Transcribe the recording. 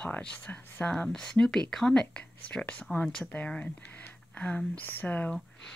Some Snoopy comic strips onto there, and so.